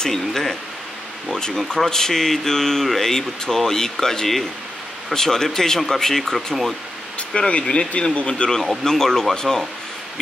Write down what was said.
수 있는데, 뭐 지금 클러치들 A부터 E까지 클러치 adaptation 값이 그렇게 뭐 특별하게 눈에 띄는 부분들은 없는 걸로 봐서.